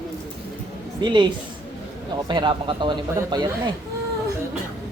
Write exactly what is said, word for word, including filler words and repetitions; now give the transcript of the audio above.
Bilis. Ako pahirapan katawan ni Madam, payat na eh.